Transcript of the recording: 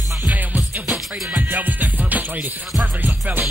My plan was infiltrated by devils that perpetrated. Perfect a felony.